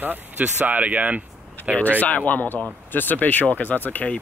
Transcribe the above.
Just say it again. Yeah, just say it one more time, just to be sure, because that's a key.